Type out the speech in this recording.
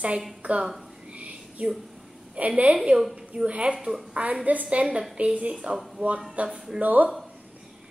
Cycle. And then you have to understand the basics of water flow.